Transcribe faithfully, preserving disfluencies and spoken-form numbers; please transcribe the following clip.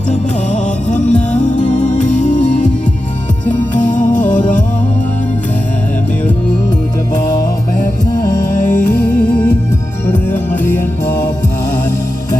จะบอกคำนั้น ฉันเฝ้ารอแต่ไม่รู้จะบอกแบบไหน เรื่องเรียนพอผ่านแต่